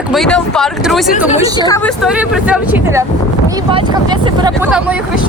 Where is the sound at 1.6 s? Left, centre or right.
Centre.